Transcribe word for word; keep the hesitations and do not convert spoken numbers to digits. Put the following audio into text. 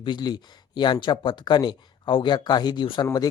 बिजली यांच्या पथकाने अवघ्या काही दिवसांमध्ये.